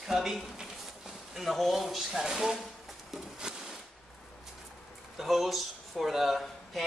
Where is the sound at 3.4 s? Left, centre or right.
Centre.